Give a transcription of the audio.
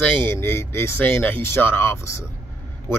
They saying that he shot an officer. Well,